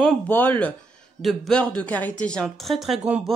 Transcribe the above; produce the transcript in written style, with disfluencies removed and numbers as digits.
Bol de beurre de karité. J'ai un très très grand bol.